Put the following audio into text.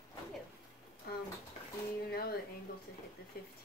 Thank you. Do you know the angle to hit the 15?